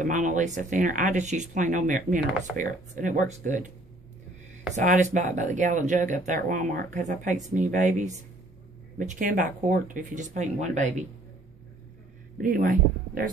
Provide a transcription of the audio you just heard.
The Mona Lisa thinner. I just use plain old mineral spirits, and it works good. So I just buy it by the gallon jug up there at Walmart because I paint so many babies. But you can buy a quart if you just paint one baby. But anyway, there's